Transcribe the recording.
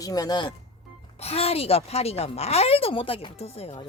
보시면은 파리가 말도 못하게 붙었어요.